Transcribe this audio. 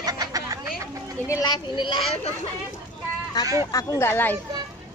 Ini live, ini live. Aku nggak live.